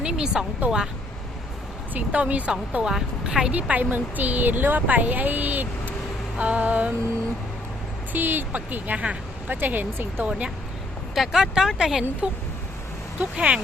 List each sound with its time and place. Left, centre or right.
0.0 s a sound: centre
0.6 s speech: right
1.9 s speech: right; by 3.5 s centre
3.5 s speech: right
8.1 s speech: right
10.2 s speech: centre
11.1 s speech: centre
13.1 s speech: centre